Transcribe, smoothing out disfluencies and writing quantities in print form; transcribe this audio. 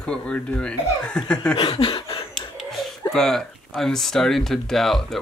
What we're doing. But I'm starting to doubt that